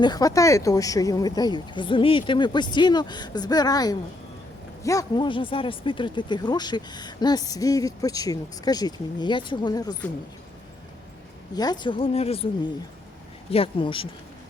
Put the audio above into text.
Не вистачає того, що їм видають. Розумієте, ми постійно збираємо. Як можна зараз витратити гроші на свій відпочинок? Скажіть мені, я цього не розумію. Я цього не розумію. Як можна?